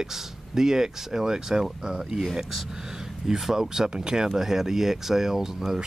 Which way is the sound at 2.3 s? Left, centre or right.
Centre.